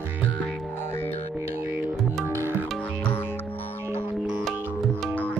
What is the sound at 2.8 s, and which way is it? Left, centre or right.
Music, left.